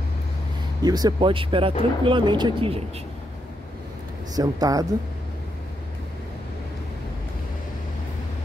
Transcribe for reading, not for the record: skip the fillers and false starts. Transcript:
E você pode esperar tranquilamente aqui, gente. Sentado.